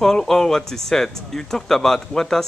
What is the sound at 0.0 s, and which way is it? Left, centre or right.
A man's voice, centre.